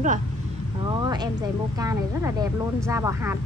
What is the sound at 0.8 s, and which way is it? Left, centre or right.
A woman's voice, centre.